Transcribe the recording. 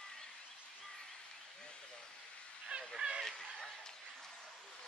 Nie, chyba we.